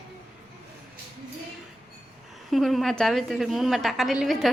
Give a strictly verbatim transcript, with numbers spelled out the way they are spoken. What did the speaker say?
মোর মা যাবে তো ফের মোর মা টাকা নিলিবে তো।